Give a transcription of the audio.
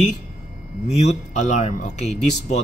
Mute alarm. Okay, this button.